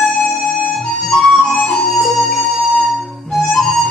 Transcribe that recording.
(no speech)